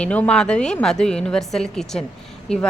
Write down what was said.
నేను Madhavi, Madhu universal kitchen. ఇవాళ.